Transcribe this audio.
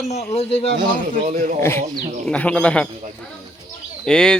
না না, এই।